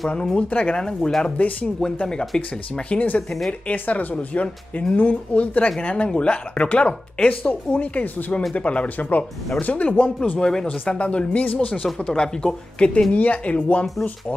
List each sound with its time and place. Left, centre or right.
0.4 s speech: left
0.7 s speech: centre
1.4 s speech: left
1.8 s speech: centre
2.9 s speech: left
10.4 s speech: centre
11.0 s speech: left
12.1 s speech: centre